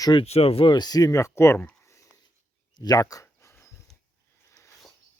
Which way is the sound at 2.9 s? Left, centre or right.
Left.